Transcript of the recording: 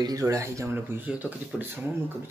ଏଠି ରୋଡ଼ା ହେଇଯାଉଁ, ବୁଝୁଛ ତ କେତେ ପରିଶ୍ରମ ମୁଇଁ କରୁଛେଁ।